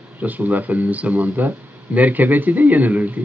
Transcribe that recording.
Resulullah Efendimiz zamanında. Merkebeti de yenilirdi.